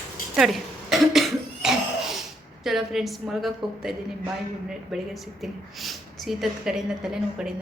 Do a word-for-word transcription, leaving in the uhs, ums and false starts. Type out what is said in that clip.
ತಡಿ. ಚಲೋ ಫ್ರೆಂಡ್ಸ್, ಮಲ್ಗಕ್ಕೆ ಹೋಗ್ತಾ ಇದ್ದೀನಿ. ಬಾಯ್, ಗುಡ್ ನೈಟ್. ಬೆಳಿಗ್ಗೆ ಸಿಗ್ತೀನಿ. ಶೀತದ ಕಡೆಯಿಂದ, ತಲೆನೋವು ಕಡೆಯಿಂದ.